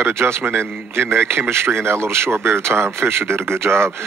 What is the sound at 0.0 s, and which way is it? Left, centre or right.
A man's voice, right.